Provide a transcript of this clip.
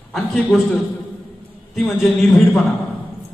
आणखी एक गोष्ट, ती म्हणजे निर्भीडपणा.